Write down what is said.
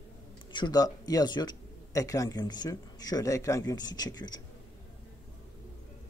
Şurada yazıyor ekran görüntüsü. Şöyle ekran görüntüsü çekiyor.